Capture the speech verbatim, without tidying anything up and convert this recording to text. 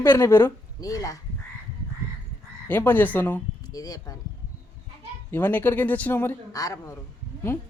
పేరు నీ పేరు? నీలా. ఏం పని చేస్తావు నువ్వు? ఇదే పని. ఇవన్నీ ఎక్కడికి తెచ్చినావు మరి? ఆరమూరు. ఉం?